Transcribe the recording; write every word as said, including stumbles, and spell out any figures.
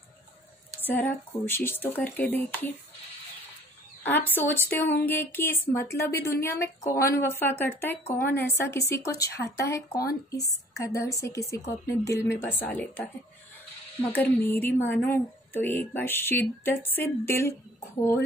ज़रा कोशिश तो करके देखिए। आप सोचते होंगे कि इस मतलबी दुनिया में कौन वफा करता है, कौन ऐसा किसी को चाहता है, कौन इस कदर से किसी को अपने दिल में बसा लेता है। मगर मेरी मानो तो एक बार शिद्दत से दिल खोल।